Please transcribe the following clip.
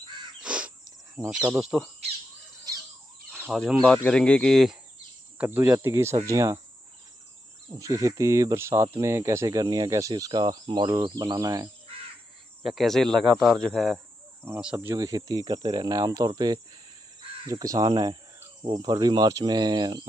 नमस्कार दोस्तों, आज हम बात करेंगे कि कद्दू जाति की सब्जियां, उसकी खेती बरसात में कैसे करनी है, कैसे उसका मॉडल बनाना है, या कैसे लगातार जो है सब्जियों की खेती करते रहना है। आमतौर पे जो किसान है वो फरवरी मार्च में